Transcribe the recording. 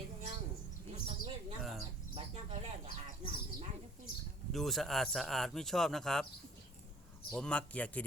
ยังมันต้องเว้นยังบัดยังก็แรกก็อาบน้ำให้มัน อยู่สะอาดสะอาดไม่ชอบนะครับ ผมมักเกลียดขี้